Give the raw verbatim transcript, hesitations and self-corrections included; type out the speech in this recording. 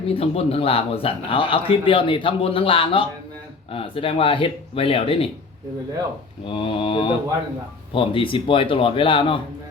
มีทั้งบนทั้งล่างว่าสั่นเอาเอาคลิปเดียวนี่ทั้งบนทั้งล่างเนาะ แม่นแม่น อ่าแสดงว่าเฮ็ดไว้แล้วได้นี่ เฮ็ดไปแล้ว อ๋อ เฮ็ดแตะวันล่ะ พร้อมที่สิปล่อยตลอดเวลาเนาะ แม่น